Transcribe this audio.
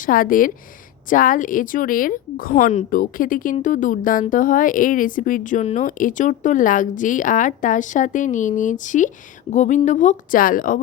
স্বাদের চাল এঁচোড়ের ঘন্ট। খেতে কিন্তু দুর্দান্ত হয়। এই রেসিপির জন্য এঁচোড় তো লাগছেই, আর তার সাথে নিয়ে নিয়েছি গোবিন্দভোগ চাল।